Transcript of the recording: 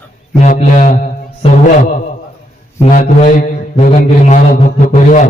मी आपल्या सर्व नातेवाईक, गगनगिरी महाराज भक्त परिवार.